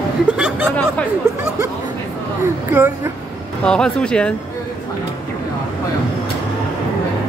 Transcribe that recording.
那快速，可以。好，换苏贤。